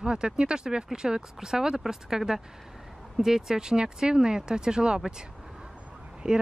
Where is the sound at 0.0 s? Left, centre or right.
Right.